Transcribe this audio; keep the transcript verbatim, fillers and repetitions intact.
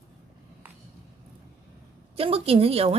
ฉันบ่กินฉันเดี๋ยว